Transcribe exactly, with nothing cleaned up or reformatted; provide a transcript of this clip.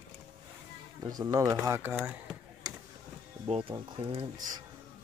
There's another Hawkeye. They're both on clearance.